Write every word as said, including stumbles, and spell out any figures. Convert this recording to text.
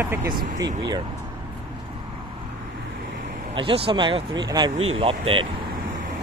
Traffic is pretty weird. I just saw Mario three and I really loved it.